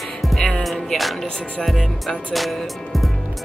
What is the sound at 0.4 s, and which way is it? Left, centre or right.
Music, centre.